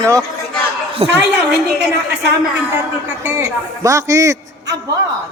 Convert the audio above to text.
No? Sayang, hindi ka nakasama kay Tita Tess. Bakit? Aba,